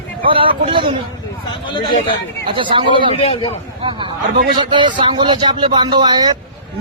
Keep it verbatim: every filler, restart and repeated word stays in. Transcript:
हो दादा, कुठले तुम्ही? अच्छा, सांगोला. तर बघू शकता, हे सांगोल्याचे आपले बांधव आहेत.